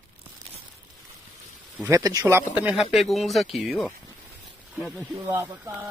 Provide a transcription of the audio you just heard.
O Venta de Chulapa também já pegou uns aqui, viu? Venta de Chulapa tá.